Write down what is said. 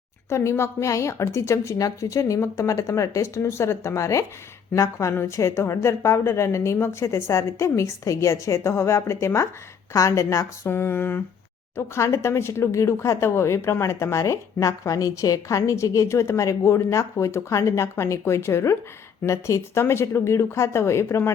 તો નિમક મેં અહીંયા અડધી ચમચી નાખ્યું છે. નિમક તમારે તમારા ટેસ્ટ અનુસાર જ તમારે નાખવાનું છે. તો હળદર પાવડર અને નિમક છે તે સારી રીતે મિક્સ થઈ ગયા છે. તો હવે આપણે તેમાં ખાંડ નાખશું. તો ખાંડ તમે જેટલું ગીડું ખાતા હોય એ પ્રમાણે તમારે નાખવાની છે. ખાંડની જગ્યાએ જો તમારે ગોળ નાખવો હોય તો ખાંડ નાખવાની કોઈ જરૂર નથી. તો તમે જેટલું ગીડું ખાતા હોય એ પ્રમાણે.